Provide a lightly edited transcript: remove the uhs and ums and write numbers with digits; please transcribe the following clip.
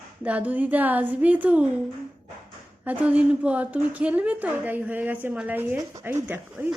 দাদু দিদা আসবে তো এতদিন পর, তুমি খেলবে তো? তাই হয়ে গেছে মালাইয়ের। এই দেখো, এই।